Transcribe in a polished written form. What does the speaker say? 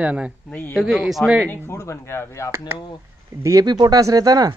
जाना है। नहीं, क्योंकि इसमें फूड बन गया अभी आपने वो डीएपी पोटास रहता ना।